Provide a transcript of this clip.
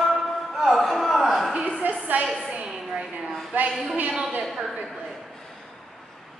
Oh, come on. He's just sightseeing right now, but you handled it perfectly.